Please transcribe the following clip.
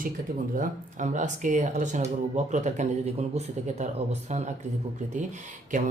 শিক্ষার্থী বন্ধুরা, আমরা আজকে আলোচনা করব বক্রতার কেন্দ্রে যদি কোনো বস্তু থাকে তার অবস্থান, আকৃতি, প্রকৃতি কেমন।